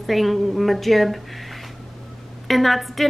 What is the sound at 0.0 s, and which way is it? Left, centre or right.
A woman's voice, centre.